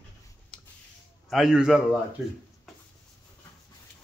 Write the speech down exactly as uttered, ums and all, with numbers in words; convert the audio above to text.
I use that a lot too.